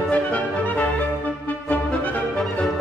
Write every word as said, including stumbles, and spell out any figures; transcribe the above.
(no speech)